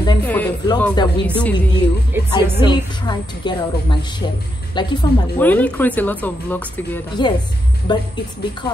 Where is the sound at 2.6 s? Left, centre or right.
Centre.